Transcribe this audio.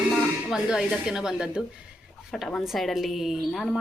ಅಮ್ಮ 1:05ಕ್ಕೇನೋ ಬಂದದ್ದು. ಒಂದು ಸೈಡಲ್ಲಿ ನಾನು.